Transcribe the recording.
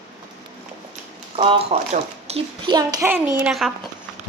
ก็ขอจบคลิปเพียงแค่นี้นะครับ